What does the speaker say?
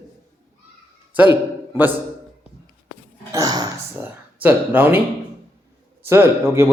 चल बस. असं. चल ब्राउनी, चल. ओके.